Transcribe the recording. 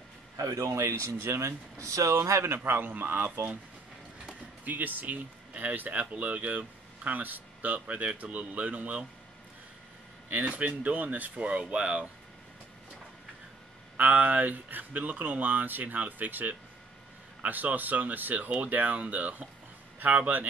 How we doing, ladies and gentlemen? So I'm having a problem with my iPhone. If you can see, it has the Apple logo kind of stuck right there at the little loading wheel. And it's been doing this for a while. I've been looking online, seeing how to fix it. I saw some that said hold down the power button.